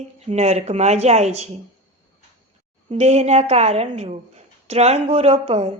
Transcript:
નરકમાં જાય છે. દેહના કારણરૂપ ત્રણ ગુણો પર.